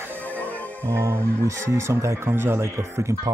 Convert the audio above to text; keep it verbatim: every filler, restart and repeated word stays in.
Um, we see some guy comes out like a freaking power.